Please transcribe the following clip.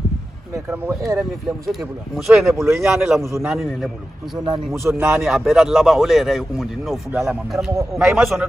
Mais karamɔgɔ, e yɛrɛ min filɛ, muso t'e bolo? Muso ye ne bolo, i ɲɛ ne la, muso naani de ne bolo. Muso naani. Muso naani, a bɛɛ da laban o le yɛrɛ ye Umu di, n'o furu Ala ma mɛn. Karamɔgɔ, mais i ma sɔn ne.